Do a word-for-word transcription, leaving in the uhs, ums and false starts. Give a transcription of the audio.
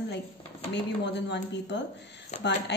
Like maybe more than one people, but I